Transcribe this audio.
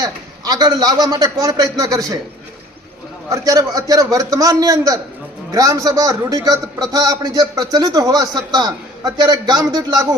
આગળ લાવવા માટે કોણ પ્રયત્ન કરશે? અત્યારે વર્તમાનની અંદર ગ્રામસભા રૂઢિગત પ્રથા આપણી જે પ્રચલિત હોવા છતાં અત્યારે ગામ દીઠ લાગુ.